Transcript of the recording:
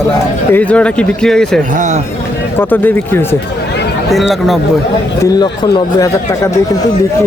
এই জোড়াটা কি বিক্রি হয়ে গেছে? হ্যাঁ। কত দিয়ে বিক্রি হয়েছে? 3,90,000। 3,90,000 টাকা দিয়ে কিন্তু বিক্রি।